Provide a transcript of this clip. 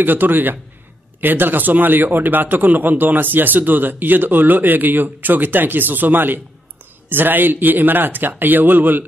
Turkiga ee dalka Soomaaliya oo dhibaato ku noqon doona siyaasadooda iyada oo loo eegayo joogitaankiisa Soomaaliya. Israa'iil iyo Imaaraadka ayaa walwal.